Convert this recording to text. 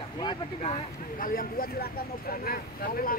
Iya, berarti dua. Kalau yang dua silakan mau ke sana. Mau.